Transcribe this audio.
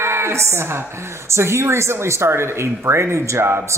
So he recently started a brand new job.